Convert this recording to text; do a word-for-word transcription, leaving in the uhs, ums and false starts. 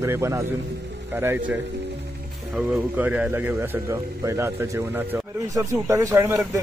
वगैरे पण अजून करायचंय. हळूहळू करायला घेऊया सगळं. पहिला आता जेवणाचं. मेरे हिसाब से उठा के साइड में रख.